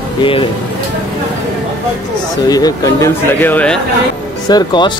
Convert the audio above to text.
ये देखो, सो ये कंडील्स लगे हुए हैं। Sir cost